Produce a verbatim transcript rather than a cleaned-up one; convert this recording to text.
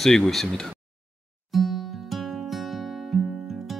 쓰이고 있습니다.